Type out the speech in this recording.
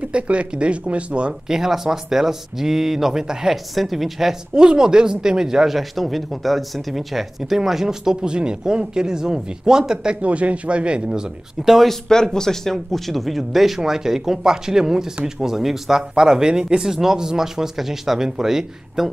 Teclei aqui desde o começo do ano, que em relação às telas de 90 Hz, 120 Hz, os modelos intermediários já estão vindo com tela de 120 Hz. Então imagina os topos de linha, como que eles vão vir? Quanta tecnologia a gente vai ver ainda, meus amigos? Então eu espero que vocês tenham curtido o vídeo, deixa um like aí, compartilha muito esse vídeo com os amigos, tá? Para verem esses novos smartphones que a gente está vendo por aí. Então